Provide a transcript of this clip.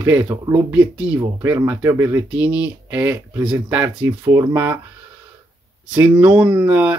Ripeto, l'obiettivo per Matteo Berrettini è presentarsi in forma, se non